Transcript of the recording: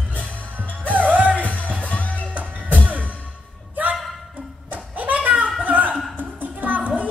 เฮ้ย หยุด ไอ้แม่ตา จิกลาโห